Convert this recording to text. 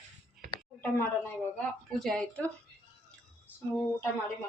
ಊಟ ಮಾಡೋಣ ಇವಾಗ. ಪೂಜೆ ಆಯಿತು. ಸೊ ಊಟ ಮಾಡಿ.